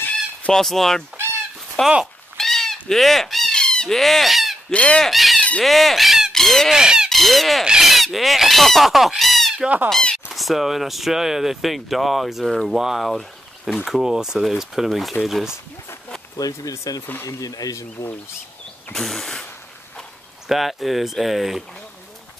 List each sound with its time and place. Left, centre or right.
0.5 s speech: centre
2.3 s chicken: centre
3.5 s fowl: centre
4.6 s speech: centre
5.0 s speech: centre
5.6 s fowl: centre
6.3 s speech: centre
6.7 s speech: centre
7.1 s speech: centre
16.3 s speech: left
17.0 s speech: left
17.3 s speech: left
18.9 s speech: centre
20.4 s speech: centre